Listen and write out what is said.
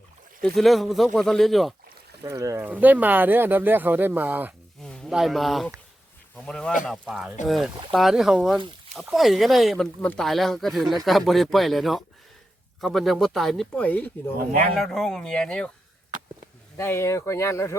เป็นสิเรื่องประสบความสำเร็จอยู่ ได้มาเด้ อันดับแรกเขาได้มา ได้มา เขาบ่ได้ว่าหน้าป่าเลย เออ ปลาที่เขาว่าเอาปล่อยก็ได้ มันตายแล้วก็ถือแล้วก็บ่ได้ปล่อยเลยเนาะ เขามันยังบ่ตายนี่ปล่อยพี่น้อง ย่านเราท่งเมียนี่ได้ก็ย่านเรา